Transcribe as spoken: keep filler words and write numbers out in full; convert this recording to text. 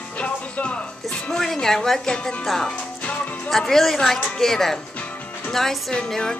This morning I woke up and thought, I'd really like to get a nicer, newer